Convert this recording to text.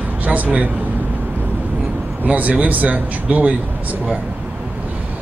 Зараз у нас з'явився чудовий сквер.